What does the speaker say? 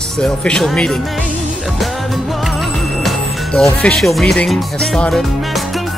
The official meeting. The official meeting has started.